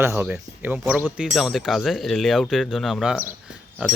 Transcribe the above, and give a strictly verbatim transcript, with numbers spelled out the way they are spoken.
হবে এবং পরবর্তীতে আমাদের কাজে এটা লেআউটের জন্য আমরা।